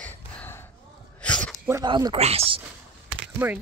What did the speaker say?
What about on the grass? I'm already.